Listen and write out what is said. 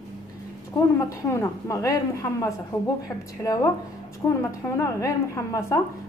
تكون مطحونه غير محمصه، حبوب حبه حلاوة تكون مطحونه غير محمصه.